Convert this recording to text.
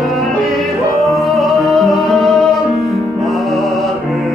달리고.